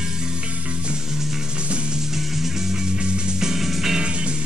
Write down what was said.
(no speech)